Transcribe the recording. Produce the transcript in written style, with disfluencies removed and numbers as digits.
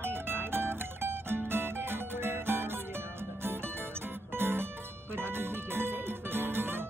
Right? Yeah, wherever, you know, the people wherever they play. But I mean, he gets paid for that or no?